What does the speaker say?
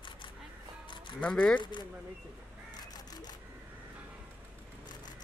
Ma'am wait.